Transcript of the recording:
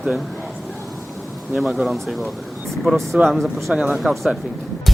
Nie ma gorącej wody. Porozsyłałem zaproszenia na couchsurfing.